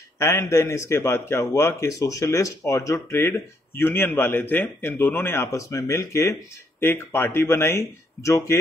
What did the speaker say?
And then इसके बाद क्या हुआ कि सोशलिस्ट और जो ट्रेड यूनियन वाले थे, इन दोनों ने आपस में मिलके एक पार्टी बनाई जो कि